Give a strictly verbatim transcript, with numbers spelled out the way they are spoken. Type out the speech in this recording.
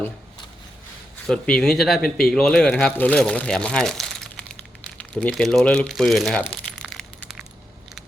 ส่วนปีกนี้จะได้เป็นปีก roller นะครับ roller ผมก็แถมมาให้ ตัวนี้เป็น roller ลูกปืนนะครับ